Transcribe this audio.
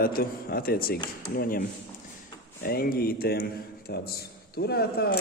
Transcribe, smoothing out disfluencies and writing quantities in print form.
Attiecīgi noņem eņģītēm tādus turētājus.